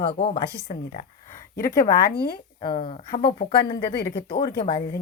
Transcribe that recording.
하고 맛있습니다. 이렇게 많이 한번 볶았는데도 이렇게 또 이렇게 많이.